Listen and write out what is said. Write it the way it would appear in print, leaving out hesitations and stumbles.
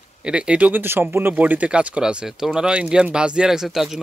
এটাও কিন্তু সম্পূর্ণ বডিতে কাজ করা আছে। তো ওনারা ইন্ডিয়ান ভাঁজ দিয়ে রাখছে, তার জন্য।